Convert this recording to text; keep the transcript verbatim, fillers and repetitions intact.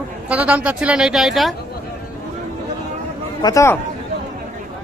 কত দাম চাচ্ছিলেন এইটা? এইটা কত?